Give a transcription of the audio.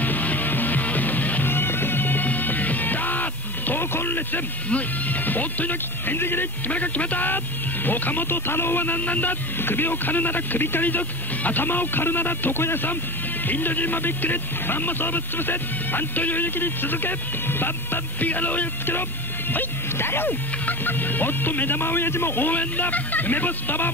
だー、闘魂列戦。おっと猪木、遠切り決まるか決めた。岡本太郎は何なんだ。首を刈るなら首刈り族、頭を刈るなら床屋さん。インド人もびっくり、マンモスをぶっ潰せ、アントニオ猪木に続け、バンバンビガロをやっつけろ。はい、だよ。おっと目玉親父も応援だ。梅干しババ。